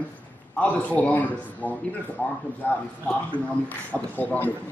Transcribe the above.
I'll just hold on to this as long, even if the arm comes out and he's posturing on me, I'll just hold on to it.